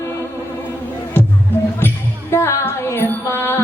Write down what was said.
ได้มา